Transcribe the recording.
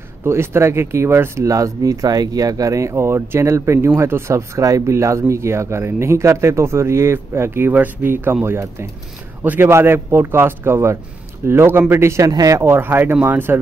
तो इस तरह के कीवर्ड्स लाजमी ट्राई किया करें और चैनल पे न्यू है तो सब्सक्राइब भी लाजमी किया करें, नहीं करते तो फिर ये कीवर्ड्स भी कम हो जाते हैं। उसके बाद एक पॉडकास्ट कवर, लो कंपटीशन है और हाई डिमांड।